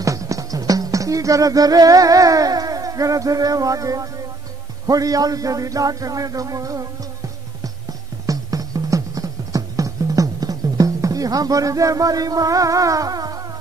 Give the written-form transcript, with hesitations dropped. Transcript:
ઈ ગરજ રે ગરજ રે વાગે ખોડિયાલ જેવી ડાક ને ડમ. ઈ સાંભળજે મારી માં.